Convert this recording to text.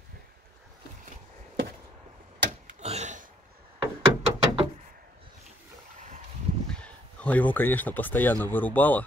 Его, конечно, постоянно вырубало.